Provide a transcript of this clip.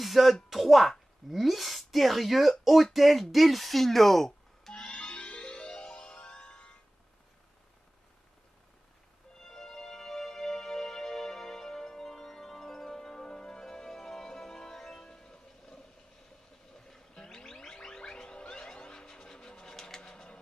Épisode 3. Mystérieux Hôtel Delfino.